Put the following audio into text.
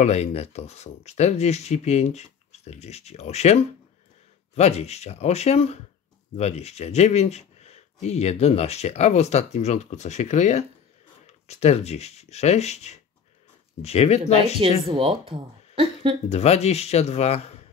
Kolejne to są 45, 48, 28, 29 i 11. A w ostatnim rządku co się kryje? 46, 19, Dajcie złoto. 22.